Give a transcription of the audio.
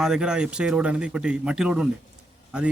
మా దగ్గర FCI road అనేది ఒకటి మట్టి రోడ్డు ఉండే, అది.